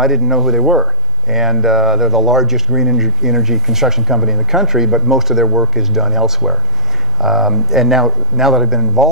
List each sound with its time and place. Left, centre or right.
0.0 s speech: centre